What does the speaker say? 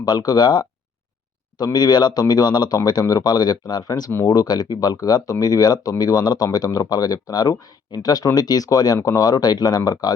బల్క్గా 9,999 రూపాయలుగా చెప్తున్నారు ఫ్రెండ్స్. మూడు కలిపి బల్క్గా 9,999 రూపాయలుగా చెప్తున్నారు. ఇంట్రెస్ట్ ఉండి తీసుకోవాలి అనుకున్నవారు టైటిల్ నెంబర్ call.